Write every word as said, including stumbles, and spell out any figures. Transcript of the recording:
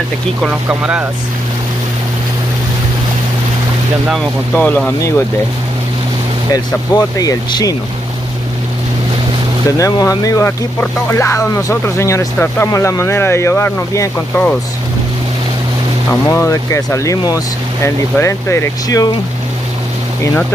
Aquí con los camaradas. Aquí andamos con todos los amigos de El Zapote y el Chino. Tenemos amigos aquí por todos lados nosotros, señores. Tratamos la manera de llevarnos bien con todos. A modo de que salimos en diferente dirección y no